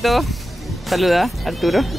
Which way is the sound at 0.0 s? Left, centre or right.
Centre.